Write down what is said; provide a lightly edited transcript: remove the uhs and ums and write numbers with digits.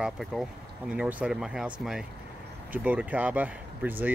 Tropical. On the north side of my house, my Jaboticaba, Brazilian.